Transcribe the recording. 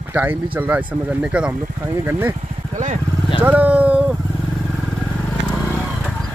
Time भी चल रहा है इस समय गन्ने का, तो हम लोग खाएंगे गन्ने। चलो।